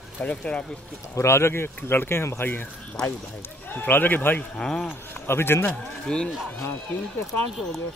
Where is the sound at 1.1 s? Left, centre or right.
Left.